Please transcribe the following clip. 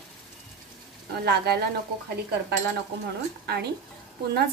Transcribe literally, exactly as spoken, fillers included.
लागायला नको, खाली करपायला नको म्हणून. आणि पुन्हा.